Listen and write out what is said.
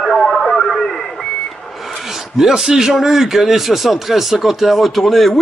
Merci Jean-Luc, allez 73 51 retourné.